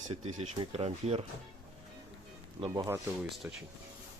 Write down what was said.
10 тисяч мікроампер набагато вистачить.